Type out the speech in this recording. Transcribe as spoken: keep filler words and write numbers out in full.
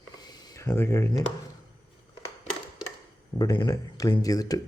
അത് കഴിഞ്ഞ് ഇവിടെ ഇങ്ങനെ ക്ലീൻ ചെയ്തിട്ട്.